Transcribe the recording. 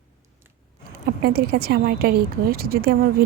আপনাদের কাছে আমার একটা রিকোয়েস্ট, যদি আমার